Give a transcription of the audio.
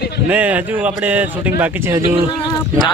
ને હજુ આપણે શૂટિંગ બાકી છે હજુ.